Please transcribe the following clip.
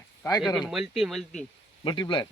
काय करा? Multi. Multiplier.